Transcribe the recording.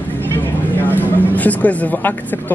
Wszystko jest w akceptowanym.